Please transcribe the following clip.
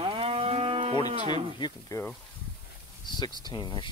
42, you can go. 16, there's.